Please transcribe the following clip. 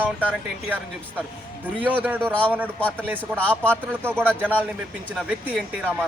ఉంటారంటే ఎన్టీఆర్ని చూపిస్తారు. దుర్యోధనుడు, రావణుడు పాత్రలేసి కూడా ఆ పాత్రలతో కూడా జనాల్ని మెప్పించిన వ్యక్తి ఎన్టీ రామారావు.